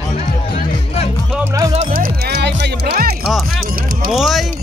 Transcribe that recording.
ព្រមនៅព្រមនៅងាយไปចម្រាយ អ1។